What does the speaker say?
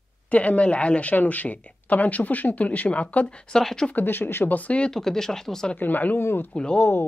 تعمل علشانه شيء. طبعا تشوفوش انتوا الإشي معقد، صراحة تشوف قديش الإشي بسيط وقديش راح توصلك المعلومة وتقول اوه.